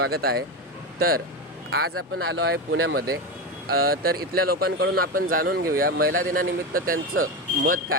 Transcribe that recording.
स्वागत आहे. तर आज आपण आलो आहे पुण्यामध्ये. तर इथल्या लोकांकडून आपण जाणून घेऊया महिला दिनानिमित्त त्यांचं मत काय.